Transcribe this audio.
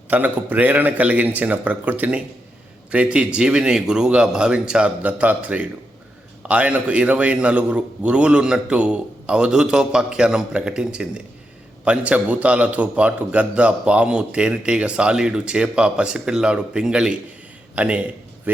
తనకు ప్రేరణ కలిగించిన ప్రకృతిని, ప్రతి జీవిని గురువుగా భావించారు దత్తాత్రేయుడు. ఆయనకు 24 గురువులున్నట్టు అవధూతోపాఖ్యానం ప్రకటించింది. పంచభూతాలతో పాటు గద్ద, పాము, తేనెటీగ, సాలీడు, చేప, పసిపిల్లాడు, పింగళి అనే